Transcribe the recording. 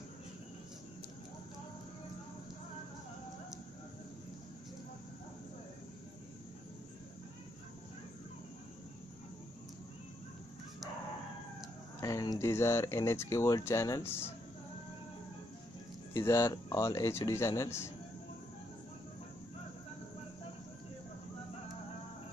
And these are NHK World channels. These are all HD channels.